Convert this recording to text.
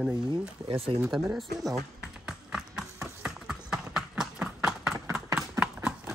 Aí, essa aí não tá merecendo, não.